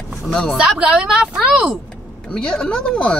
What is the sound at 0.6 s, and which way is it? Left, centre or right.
A woman's voice, centre.